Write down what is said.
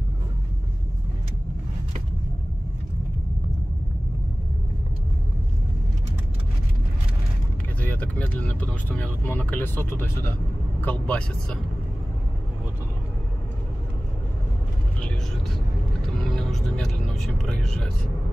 Это я так медленно, потому что у меня тут моноколесо туда-сюда колбасится. Вот оно лежит. Поэтому мне нужно медленно очень проезжать.